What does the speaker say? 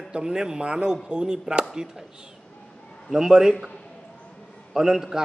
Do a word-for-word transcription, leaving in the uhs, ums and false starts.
તમને માનવ ભવની પ્રાપ્તિ થાય છે. નંબર એક, અનંત.